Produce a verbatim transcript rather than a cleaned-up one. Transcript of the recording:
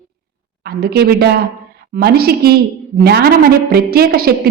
అందుకే బిడ్డ, మనిషికి జ్ఞానం అనే ప్రత్యేక శక్తి.